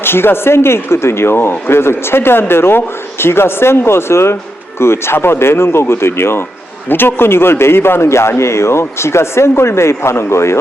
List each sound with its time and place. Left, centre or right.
0.0 s a man's voice: left